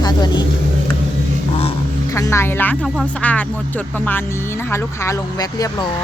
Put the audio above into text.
ค่ะตัวนี้ ข้างในล้างทำความสะอาดหมดจดประมาณนี้นะคะ ลูกค้าลงแว็กเรียบร้